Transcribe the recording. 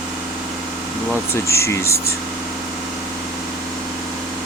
26.